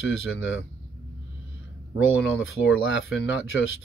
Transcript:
And the rolling on the floor laughing, not just